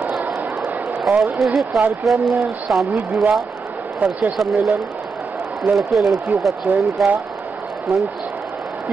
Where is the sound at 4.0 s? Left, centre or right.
Right.